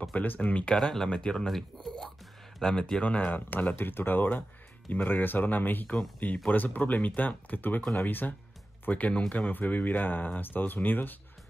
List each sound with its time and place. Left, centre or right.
0.1 s speech: left
0.7 s speech: centre
1.0 s speech: centre
2.6 s speech: centre
3.0 s speech: left